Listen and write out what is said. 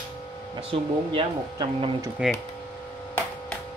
Mã số 4 giá 150.000.